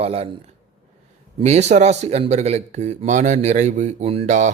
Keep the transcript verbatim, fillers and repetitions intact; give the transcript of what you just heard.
பலன். மேசராசி அன்பர்களுக்கு மன நிறைவு உண்டாகும்.